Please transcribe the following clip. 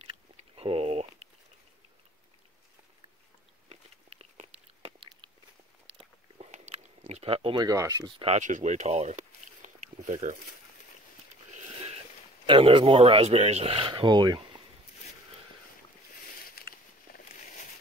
Oh. Oh my gosh, this patch is way taller and thicker. And there's more raspberries. Holy.